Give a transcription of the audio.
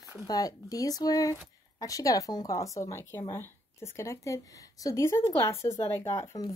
But these were, I actually got a phone call, so my camera disconnected. So these are the glasses that I got from